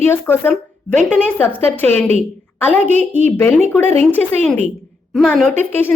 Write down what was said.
Videos కోసం వెంటనే subscribe చేయండి. అలాగే ఈ బెల్ ని కూడా రింగ్ చేసేయండి. మా నోటిఫికేషన్.